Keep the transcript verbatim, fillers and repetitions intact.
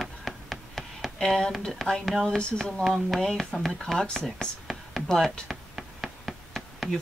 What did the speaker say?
And I know this is a long way from the coccyx, but you